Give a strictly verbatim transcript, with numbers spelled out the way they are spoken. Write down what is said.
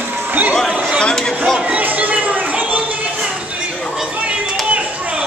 All right, time to get pumped. Across the river in Hoboken, New Jersey, Buddy Valastro.